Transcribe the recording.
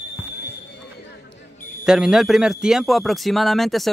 Terminó el primer tiempo, aproximadamente se